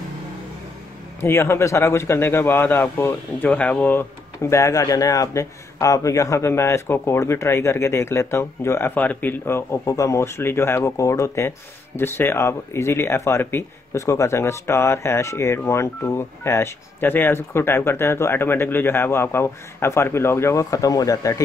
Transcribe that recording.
यहाँ पे सारा कुछ करने के बाद आपको जो है वो बैग आ जाना है आपने। आप यहाँ पे मैं इसको कोड भी ट्राई करके देख लेता हूँ, जो FRP Oppo का मोस्टली जो है वो कोड होते हैं, जिससे आप इजीली FRP उसको कर सकते हैं। *#812#, जैसे इसको टाइप करते हैं तो ऑटोमेटिकली जो है वो आपका FRP lock जो है वो ख़त्म हो जाता है, ठीक।